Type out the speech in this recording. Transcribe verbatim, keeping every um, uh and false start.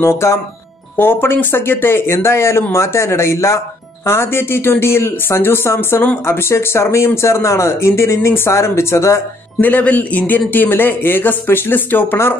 നോക്കാം. ഓപ്പണിംഗ് സഖ്യത്തെ എന്തായാലും മാറ്റാനിടയില്ല. ആദ്യ ടി ട്വന്റിയിൽ സഞ്ജു സാംസണും അഭിഷേക് ശർമ്മയും ചേർന്നാണ് ഇന്ത്യൻ ഇന്നിംഗ്സ് ആരംഭിച്ചത്. നിലവിൽ ഇന്ത്യൻ ടീമിലെ ഏക സ്പെഷ്യലിസ്റ്റ് ഓപ്പണർ.